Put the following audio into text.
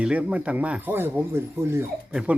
หรือมันตั้งมา เขาให้ผมเป็นผู้เลี้ยง เป็นผู้